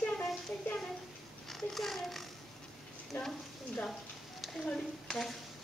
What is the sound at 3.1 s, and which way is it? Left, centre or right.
Speech, left.